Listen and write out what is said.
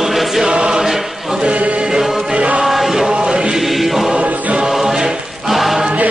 Potere operaio e rivoluzione.